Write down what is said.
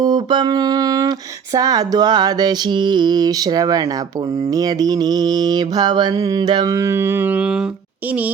സാ ദ്വാദശീ ശ്രവണ പുണ്യദിനേ ഭവന്തം. ഇനി